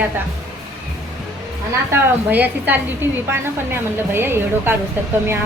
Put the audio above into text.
आता. आणि आता भैयाची चालली टीव्ही पाहणं, पण मी म्हणलं भैया हेडो काढूस तर कमी.